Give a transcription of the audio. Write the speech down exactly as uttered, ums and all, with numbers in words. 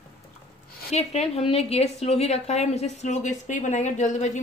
देखिए फ्रेंड, हमने gas slow ही रखा है, हम इसे स्लो गैस पे ही बनाएंगे, जल्दबाजी।